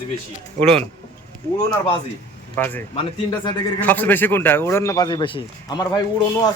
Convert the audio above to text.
বেশি। উড়ন। উড়ন আর বাজি। বাজে। মানে তিনটা সাইডে। সবচেয়ে বেশি কোনটা, উড়ন না বাজে বেশি? আমার ভাই উড়নও।